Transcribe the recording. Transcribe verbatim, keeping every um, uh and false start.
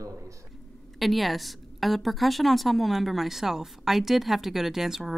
And yes, as a percussion ensemble member myself, I did have to go to dance rehearsal.